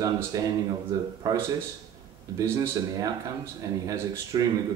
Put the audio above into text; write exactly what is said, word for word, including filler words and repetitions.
Understanding of the process, the business and the outcomes, and he has extremely good